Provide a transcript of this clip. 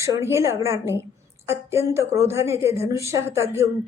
क्षणही लागणार नाही. अत्यंत क्रोधाने ते धनुष्य हातात घेऊन.